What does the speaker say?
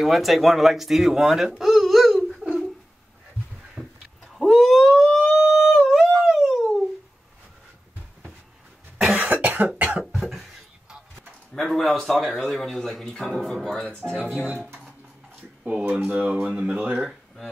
One take one like Stevie Wonder. Ooh, ooh. Ooh. Remember when I was talking earlier when he was like, when you come over a bar, that's a tailgate? Well, in the middle here?